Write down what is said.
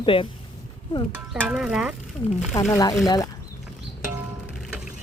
เต็ม ตาน่ารัก ตาน่ารักอีกแล้วล่ะ